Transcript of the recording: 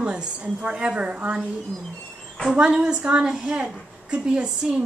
And forever uneaten. The one who has gone ahead could be a scene.